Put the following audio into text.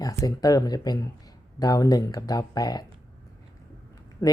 Center มันจะเป็นดาว 1 กับดาว 8